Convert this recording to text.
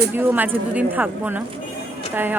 যদিও মাঝে দুদিন থাকবো না, তাই।